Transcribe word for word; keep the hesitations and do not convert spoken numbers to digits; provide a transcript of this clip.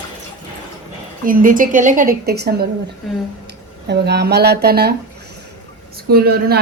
हिंदीचे केले का डिक्टेशन बरोबर? हे बघा, आम्हाला आता ना स्कूलवरून.